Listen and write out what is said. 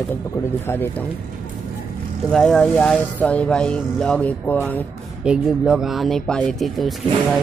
पकड़ो दिखा देता हूँ। तो भाई और यार सॉरी भाई, ब्लॉग एक भी ब्लॉग आ नहीं पा रही थी, तो उसके लिए भाई।